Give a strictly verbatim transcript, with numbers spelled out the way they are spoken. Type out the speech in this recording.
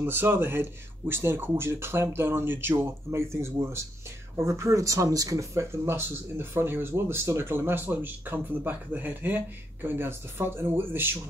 On the side of the head, which then causes you to clamp down on your jaw and make things worse. Over a period of time, this can affect the muscles in the front here as well, the sternocleidomastoid, which come from the back of the head here, going down to the front, and all the short.